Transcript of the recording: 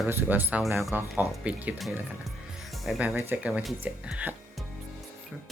รู้สึกว่าเศร้าแล้วก็ขอปิดคลิปเท่านี้แล้วกันนะ บ๊ายบายไว้เจอกันวันที่ 7นะฮะ